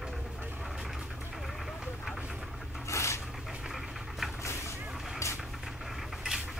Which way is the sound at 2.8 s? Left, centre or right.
Left.